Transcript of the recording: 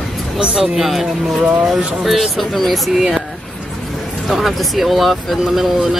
Let's hope not. A mirage. We're just hoping we see, don't have to see Olaf in the middle of the night.